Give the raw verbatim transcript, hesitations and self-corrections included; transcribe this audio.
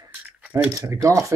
Right, I got.